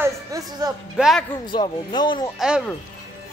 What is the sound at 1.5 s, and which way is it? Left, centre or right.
Speech, centre.